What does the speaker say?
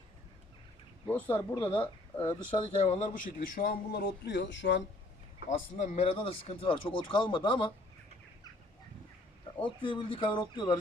Dostlar burada da dışarıdaki hayvanlar bu şekilde. Şu an bunlar otluyor. Şu an aslında merada da sıkıntı var. Çok ot kalmadı ama otlayabildiği kadar otluyorlar.